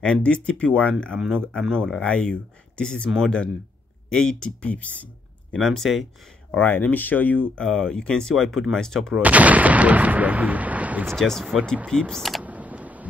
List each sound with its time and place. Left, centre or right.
0.0 s speech: centre